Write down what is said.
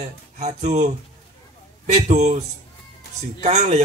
Has txug peb tug xwm kaab los yog.